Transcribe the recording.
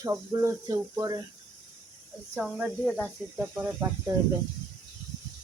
সবগুলো হচ্ছে উপরে চঙ্গা দিয়ে গাছের পরে পারতে হবে।